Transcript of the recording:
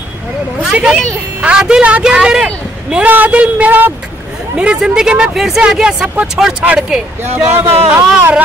खुशी का आदिल आ गया, मेरा आदिल मेरी जिंदगी में फिर से आ गया, सबको छोड़ छाड़ के। क्या बात। हाँ।